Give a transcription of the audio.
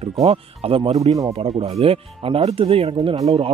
இருக்கோம். அதை மறுபடியும் நம்ம படக்கூடாது. அண்ட் அடுத்தது எனக்கு வந்து நல்ல ஒரு